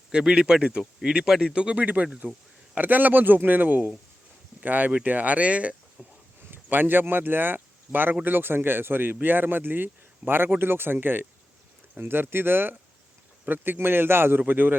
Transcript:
का बीडी पाठवतो, ईडी पाठवतो का बीडी पाठवतो? अरे त्यांना पण झोप नाही ना भाऊ. काय बेट्या, अरे पंजाबमधल्या 12 कोटी लोकसंख्या आहे, सॉरी, बिहारमधली 12 कोटी लोकसंख्या आहे आणि जर तिथं प्रत्येक महिन्याला 10,000 रुपये देऊ राहिले.